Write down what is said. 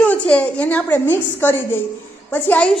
છે એને આપણે મિક્સ કરી દઈએ. પછી આયુષ.